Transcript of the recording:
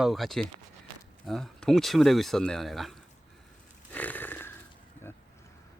하고 같이 동침을 하고 있었네요, 내가.